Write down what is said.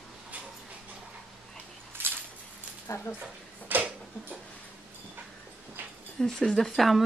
This is the family.